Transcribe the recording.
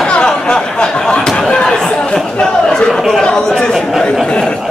Typical politician, right?